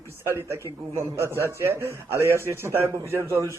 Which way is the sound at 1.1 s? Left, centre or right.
Right.